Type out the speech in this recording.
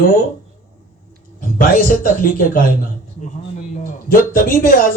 जो बाइस तख्लीक कायनात, जो तबीब।